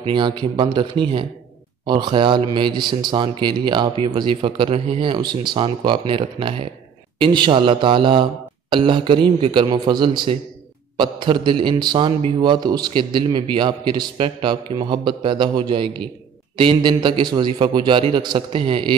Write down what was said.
अपनी आंखें बंद रखनी है और ख़याल में जिस इंसान के लिए आप ये वजीफ़ा कर रहे हैं उस इंसान को आपने रखना है। इंशाअल्लाह ताला अल्लाह करीम के करम फ़ज़ल से पत्थर दिल इंसान भी हुआ तो उसके दिल में भी आपकी रिस्पेक्ट, आपकी मोहब्बत पैदा हो जाएगी। 3 दिन तक इस वजीफ़ा को जारी रख सकते हैं।